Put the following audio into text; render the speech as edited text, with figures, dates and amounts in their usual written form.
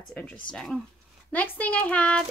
It's interesting. Next thing I have